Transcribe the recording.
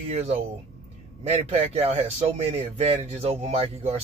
Years old. Manny Pacquiao has so many advantages over Mikey Garcia.